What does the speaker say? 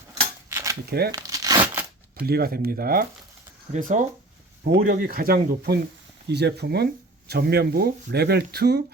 이렇게 분리가 됩니다. 그래서 보호력이 가장 높은 이 제품은 전면부 레벨 2.